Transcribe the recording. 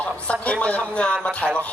สักนิด เคยมาทำงานมาถ่ายละค